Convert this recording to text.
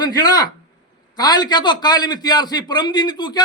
ઝીણા કાલ કહેતો કાલ અમે તૈયાર છીએ, પરમદીની તું ક્યાં?